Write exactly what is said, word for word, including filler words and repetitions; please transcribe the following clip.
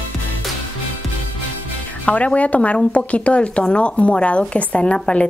Ahora voy a tomar un poquito del tono morado que está en la paleta.